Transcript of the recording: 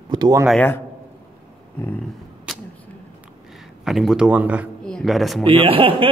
Butuh uang nggak ya? Ada yang butuh uang kah? Iya. Nggak ada semuanya. Iya.